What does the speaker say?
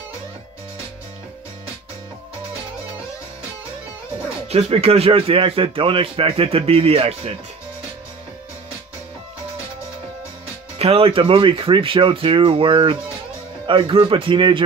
Just because you're at the exit, don't expect it to be the exit. Kind of like the movie Creepshow 2, where a group of teenagers